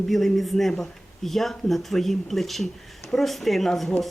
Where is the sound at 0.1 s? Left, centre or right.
Centre.